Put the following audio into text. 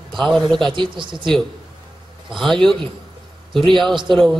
భావనలకు అతీత స్థితి, మహాయోగి తుర్యావస్థలో.